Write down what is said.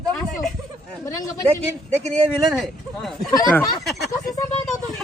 असो. रंगपंचमी. लेकिन लेकिन ये विलन है. कसं सांभाळता तुम्ही?